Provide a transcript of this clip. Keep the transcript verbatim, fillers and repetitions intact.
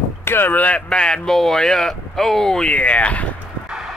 Cover that bad boy up. Oh yeah.